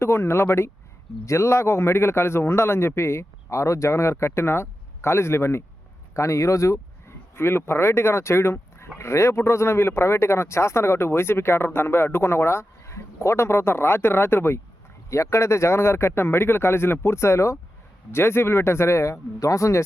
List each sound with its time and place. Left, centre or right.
0.0 s speech: left
6.1 s speech: left
7.3 s speech: left
15.1 s speech: left